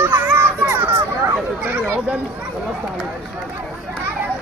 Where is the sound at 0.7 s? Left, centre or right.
Right.